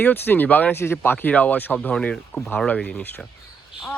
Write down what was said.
এই হচ্ছে জিনিস, বাগানে এসে যে পাখির আওয়াজ সব ধরনের, খুব ভালো লাগে জিনিসটা।